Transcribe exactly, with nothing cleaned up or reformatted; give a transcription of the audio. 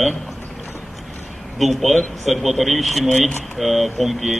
După, sărbătorim și noi, pompierii.